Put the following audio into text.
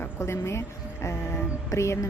Коли ми приєднуємося.